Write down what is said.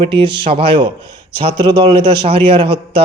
কমিটির সভায়ও ছাত্রদল নেতা শাহরিয়ার হত্যা।